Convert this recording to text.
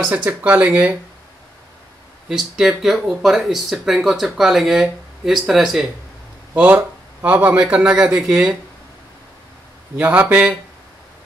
से चिपका लेंगे, इस टेप के ऊपर इस स्प्रिंग को चिपका लेंगे इस तरह से। और अब हमें करना क्या, देखिए यहाँ पे।